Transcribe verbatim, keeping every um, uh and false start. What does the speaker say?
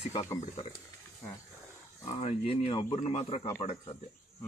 ಸಿಕ್ಕಾಕೊಂಡ್ಬಿಡ್ತಾರೆ. ಏನೇನು ಒಬ್ಬರನ್ನ ಮಾತ್ರ ಕಾಪಾಡಕ್ ಸಾಧ್ಯ.